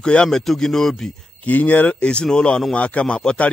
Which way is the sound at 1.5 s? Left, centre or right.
Left.